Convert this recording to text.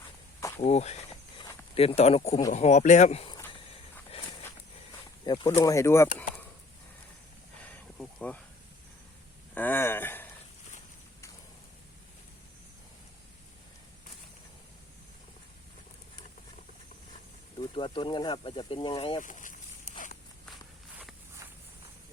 โอ้ เดินต่อนกคุมกับหอบเลยครับ เดี๋ยวปลดลงมาให้ดูครับ ผมขอ ดูตัวตนกันครับว่าจะเป็นยังไงครับ